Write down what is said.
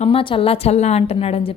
అమ్మ చల్లా చల్లా అంటున్నాడు అని చెప్పి.